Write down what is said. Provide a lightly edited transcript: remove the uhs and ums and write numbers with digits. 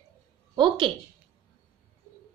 Okay.